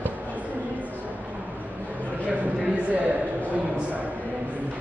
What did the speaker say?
Be careful, there is a hole inside.